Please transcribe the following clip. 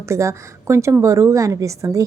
కొంచెం బరువుగా అనిపిస్తుంది.